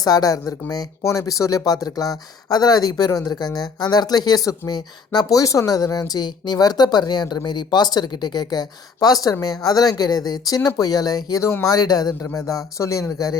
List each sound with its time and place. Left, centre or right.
0.0 s speech: left